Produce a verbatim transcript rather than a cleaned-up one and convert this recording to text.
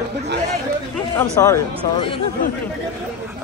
I'm sorry, I'm sorry.